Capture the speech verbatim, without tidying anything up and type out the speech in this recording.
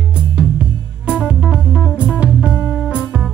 (no speech)